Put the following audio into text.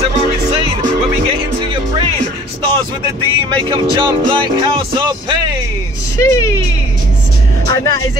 Are insane when we get into your brain. Stars with a D make them jump like House of Pain. Jeez. And that is